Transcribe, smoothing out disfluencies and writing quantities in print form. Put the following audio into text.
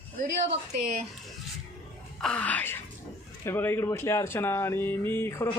Video बघते. हे बघा, इकडे बसले अर्चना आणि मी खरोखर.